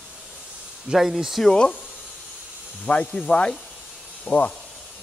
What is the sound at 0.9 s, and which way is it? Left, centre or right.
Speech, centre.